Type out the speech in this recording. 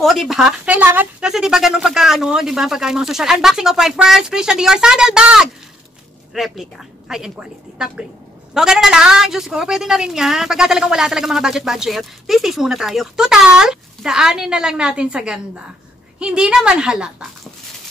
Ko, di ba? Kailangan, kasi di ba ganun pagka ano, di ba, pagka yung mga social unboxing of my first Christian Dior saddle bag! Replica. High-end quality. Top grade. No, ganun na lang. Diyos ko, pwede na rin yan. Pagka talagang wala talagang mga budget-budget, taste-taste muna tayo. Total, daanin na lang natin sa ganda. Hindi naman halata.